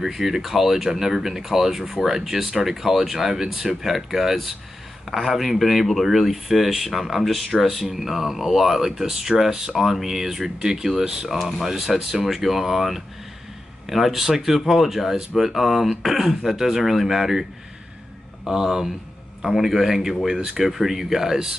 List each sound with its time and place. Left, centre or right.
0.0 s speech: centre
20.3 s speech: centre
20.6 s speech: centre